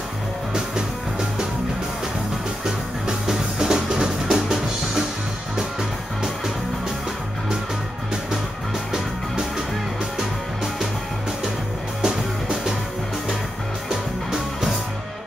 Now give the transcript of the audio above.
(no speech)